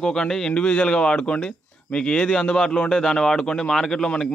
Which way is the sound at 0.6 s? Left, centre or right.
Left.